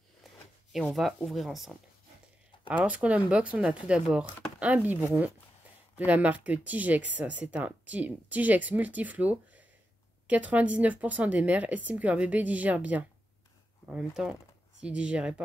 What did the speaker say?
Et on va ouvrir ensemble. Alors lorsqu'on unbox, on a tout d'abord un biberon de la marque Tigex. C'est un Tigex Multiflow. 99% des mères estiment que leur bébé digère bien. En même temps, s'il ne digérait pas.